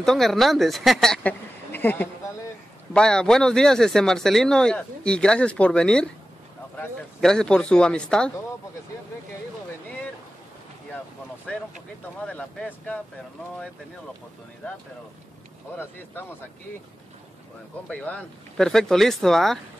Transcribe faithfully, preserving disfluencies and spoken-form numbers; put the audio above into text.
Antón Hernández. Vaya, buenos días, este Marcelino, y, y gracias por venir. No, gracias. Gracias por su amistad. Todo porque siempre he querido venir y a conocer un poquito más de la pesca, pero no he tenido la oportunidad, pero ahora sí estamos aquí con el compa Iván. Perfecto, listo, ¿ah?